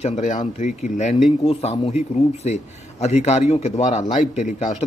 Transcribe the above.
चंद्रयान 3 की लैंडिंग को सामूहिक रूप से अधिकारियों के द्वारा लाइव टेलीकास्ट।